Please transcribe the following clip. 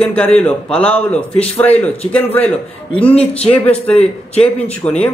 Chicken కర్రీలు, పలావులు, fish ఫ్రైలు, chicken ఫ్రైలు ఇన్ని చేపించుకొని.